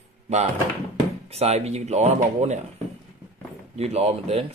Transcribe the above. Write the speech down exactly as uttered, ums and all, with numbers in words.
បាទខ្សែវាយឺតល្អណាស់បងប្អូននេះយឺតល្អមែនទែន។